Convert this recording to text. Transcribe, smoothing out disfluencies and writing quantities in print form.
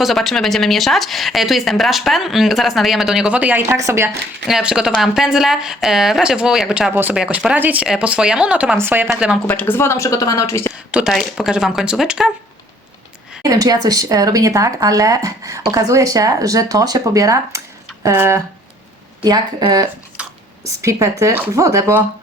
Zobaczymy, będziemy mieszać. Tu jest ten brush pen, zaraz nalejemy do niego wody. Ja i tak sobie przygotowałam pędzle. W razie W, jakby trzeba było sobie jakoś poradzić po swojemu, no to mam swoje pędzle, mam kubeczek z wodą przygotowany oczywiście. Tutaj pokażę Wam końcóweczkę. Nie wiem, czy ja coś robię nie tak, ale okazuje się, że to się pobiera jak z pipety wodę, bo